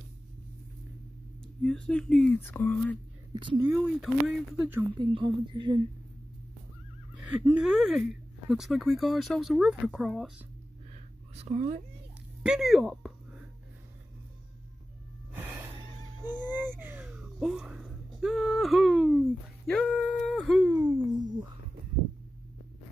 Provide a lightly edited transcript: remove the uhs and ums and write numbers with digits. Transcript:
Yes, indeed, Scarlet. It's nearly time for the jumping competition. Nay! Looks like we got ourselves a river to cross. Scarlet, giddy up! Oh, yahoo! Yahoo!